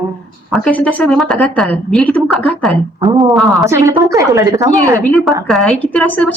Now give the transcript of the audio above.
Pakai sentiasa memang tak gatal. Bila kita buka, gatal. Oh, maksudnya bila pakai tu lah dia terkawal. Ya, bila pakai kita rasa macam